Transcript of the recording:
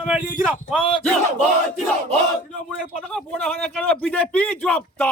তৃণমূলের পতাকা পোড়া হয় না কেন? বিজেপি জবাব।